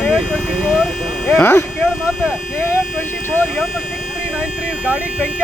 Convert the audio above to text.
ಹಾಂ. ಕೇಳ ಮಾತ, KA 24 M 6393 ಗಾಡಿಗೆ ಬೆಂಕಿ.